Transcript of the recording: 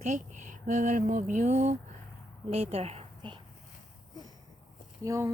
Okay? We will move you later. Okay. Yung